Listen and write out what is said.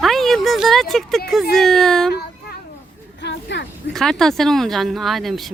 Ay yıldızlara çıktı kızım. Kartal. Kartal sen olacaksın Adem şimdi.